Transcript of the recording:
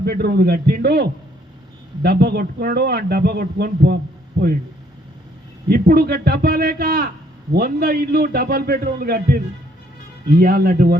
బెడ్రూమ్లు కట్టిండు, డబ్బా కొట్టుకున్నాడు. ఆ డబ్బా కొట్టుకొని పోయిండు. ఇప్పుడు డబ్బా లేక 100 ఇల్లు డబల్ బెడ్రూమ్లు కట్టిండు. ఇవాళ.